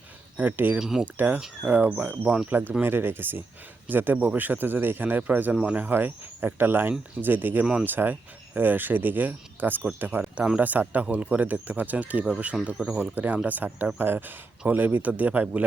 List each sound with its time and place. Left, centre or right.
0.3 s speech: right
0.8 s speech: centre
1.0 s speech: right
7.6 s speech: centre
7.9 s speech: right